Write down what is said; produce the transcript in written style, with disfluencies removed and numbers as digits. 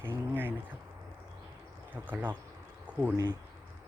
ง่ายๆนะครับ เจ้ากระรอกคู่นี้